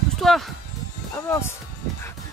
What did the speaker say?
Pousse-toi. Avance.